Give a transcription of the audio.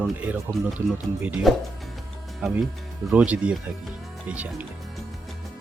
কারণ এরকম নতুন নতুন ভিডিও আমি রোজ দিয়ে থাকি এই চ্যানেলে।